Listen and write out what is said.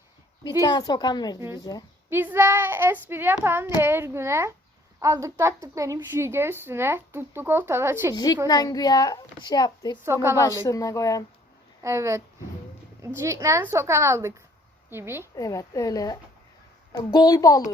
Bir tane sokan verdi bize. Biz de espri yapalım diye her güne aldık taktık benim jige üstüne tuttuk oltada çektik. Jiklen güya şey yaptık. Bunu Sokan aldık. başlığına koyan. Evet. Jig'le sokan aldık gibi. Evet öyle. Gol balığı.